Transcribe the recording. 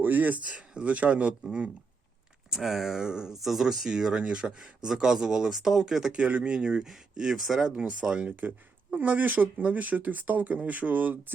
Є, звичайно, це з Росії раніше заказували вставки такі алюмінієві і всередину сальники. Ну, навіщо ті вставки, навіщо ці